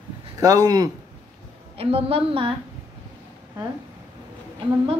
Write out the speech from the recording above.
Không. Em mâm mâm mà. Hả? Em mâm mâm.